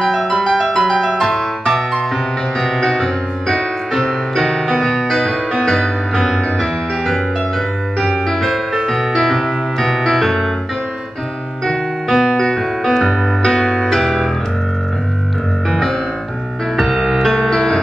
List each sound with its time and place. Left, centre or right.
0.0 s music: centre
8.0 s music: centre
12.1 s music: centre
12.4 s music: centre
12.8 s music: centre
15.7 s music: centre
16.8 s music: centre